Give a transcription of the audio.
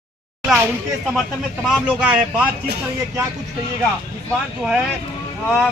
उनके समर्थन में तमाम लोग आए हैं, बातचीत करेंगे, क्या कुछ कहिएगा इस बार जो है।